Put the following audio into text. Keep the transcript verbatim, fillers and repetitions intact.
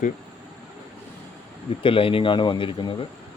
With lining ആണ് വന്നിരിക്കുന്നത്.